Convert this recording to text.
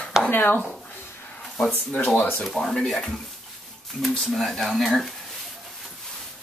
No. There's a lot of soap on her. Maybe I can move some of that down there.